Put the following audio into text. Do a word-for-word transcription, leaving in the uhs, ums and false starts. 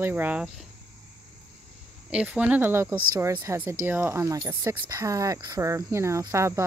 Rough. If one of the local stores has a deal on like a six pack for, you know, five bucks,